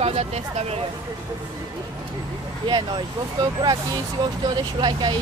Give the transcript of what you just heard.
Da TSW. E é nóis. Vou ficando por aqui. Se gostou, deixa o like aí.